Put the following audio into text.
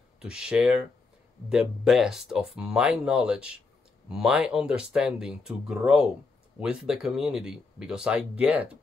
to share the best of my knowledge, my understanding, to grow with the community, because I get